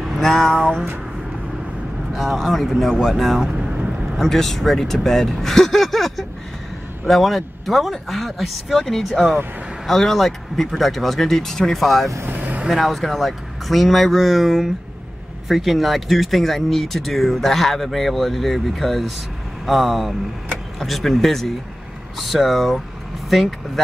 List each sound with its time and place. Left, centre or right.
0.0 s a sound: centre
2.1 s speech: centre
3.7 s vehicle: right
4.2 s speech: centre
12.3 s vehicle: right
12.6 s speech: centre